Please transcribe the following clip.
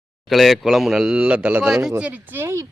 மக்களே, குழம்பு நல்லா தள்ள தள்ளன்னு கொதிச்சிருச்சு.